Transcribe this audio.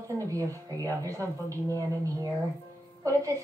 Nothing to be afraid of. There's no boogeyman in here. What if they